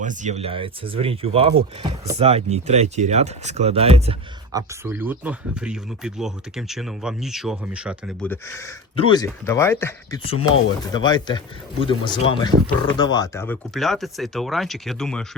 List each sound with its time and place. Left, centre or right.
0.0 s speech: right; by 15.3 s centre